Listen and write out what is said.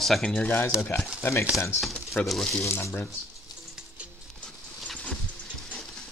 Second year guys? Okay, that makes sense for the rookie remembrance.